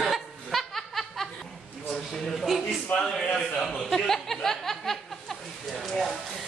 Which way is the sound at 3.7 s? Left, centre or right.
Centre.